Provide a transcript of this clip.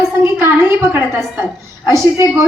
प्रसंगी कानही पकडत असतात. अशीच एक गोष्ट.